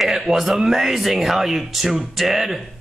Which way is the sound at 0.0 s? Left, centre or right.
Centre.